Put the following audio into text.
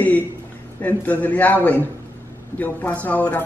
Sí. Entonces le dije, ah, bueno, yo paso ahora.